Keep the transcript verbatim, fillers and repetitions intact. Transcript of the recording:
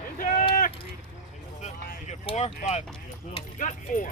Impact! That's it. You get four, five. You got four.